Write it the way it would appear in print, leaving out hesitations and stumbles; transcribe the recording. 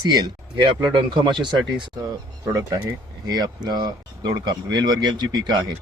CL हे आपलं डंखमाशीसाठी product आहे. हे आपलं दोडका वेलवर्गीय जी पिकं आहेत.